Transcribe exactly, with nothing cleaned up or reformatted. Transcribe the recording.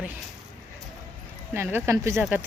ನನಗೆ ಕನ್ಫ್ಯೂಸ್ ಆಗತ್ತೆ.